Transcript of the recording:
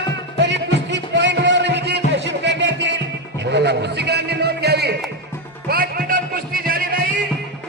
तरी कुस्ती पॉइंटवर विजयी घोषित करण्यात येईल. ही कुस्तीकरांनी नोंद घ्यावी. 5 मिनिटात कुस्ती झाली नाही.